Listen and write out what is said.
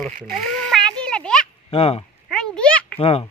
Madi la de. Andi.